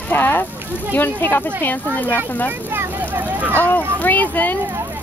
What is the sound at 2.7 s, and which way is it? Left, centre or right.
Vehicle, right.